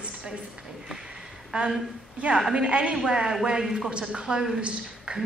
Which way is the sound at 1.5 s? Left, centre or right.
Right.